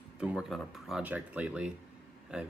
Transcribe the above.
Been working on a project lately. I've